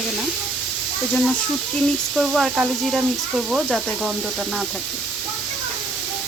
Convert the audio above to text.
না, এজন্য শুটকি মিক্স করব আর কালিজিরা মিক্স করব যাতে গন্ধটা না থাকে।